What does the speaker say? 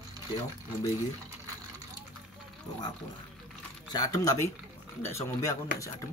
Yo, ngombe iki. Kok aku lah. Sik adem tapi ndak iso ngombe aku nek sik adem.